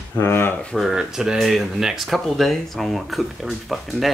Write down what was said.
For today and the next couple days. I don't want to cook every fucking day.